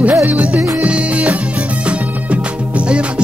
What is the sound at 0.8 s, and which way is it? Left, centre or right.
Music, right.